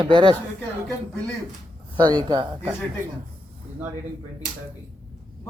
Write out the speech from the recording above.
ಬೇರೆ. You can believe sir, ಈಗ he's hitting. He's not hitting 20, 30.